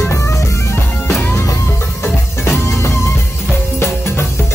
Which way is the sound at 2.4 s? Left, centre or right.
Left.